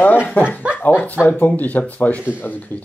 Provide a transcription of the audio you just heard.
Auch 2 Punkte. Ich habe 2 Stück, also kriege ich